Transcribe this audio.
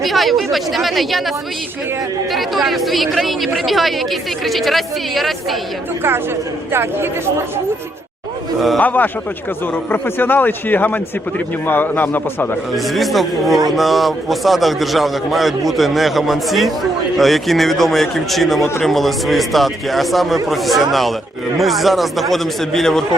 Прибігає, вибачте мене, я на своїй території, в своїй країні прибігає якийсь і кричить: "Росія, Росія". То каже, так, їдеш в маршрутці. А ваша точка зору, професіонали чи гаманці потрібні нам на посадах? Звісно, на посадах державних мають бути не гаманці, які невідомо яким чином отримали свої статки, а саме професіонали. Ми зараз знаходимося біля Верховної.